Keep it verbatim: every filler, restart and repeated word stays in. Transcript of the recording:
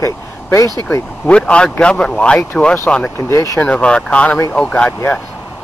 Okay, basically, would our government lie to us on the condition of our economy? Oh, God, yes.